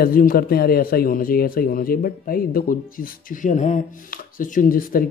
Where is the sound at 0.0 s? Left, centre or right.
Left.